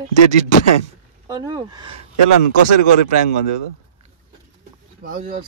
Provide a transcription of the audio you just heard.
They did prank. On who? यसलाई कसरी गरे प्र्याङ्क भन्थ्यो त? भाउजू।